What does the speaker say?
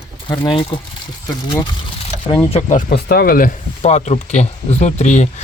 Гарненько, щоб це було. Тройничок наш поставили, патрубки знутрі.